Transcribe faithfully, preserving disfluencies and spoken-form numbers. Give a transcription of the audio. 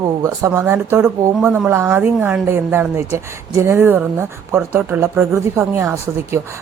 പോവുക. സമാധാനത്തോടെ പോകുമ്പോൾ നമ്മൾ ആദ്യം കാണേണ്ടത് എന്താണെന്ന് വെച്ചാൽ ജനൽ തുറന്ന് പുറത്തോട്ടുള്ള പ്രകൃതി ഭംഗി ആസ്വദിക്കുക.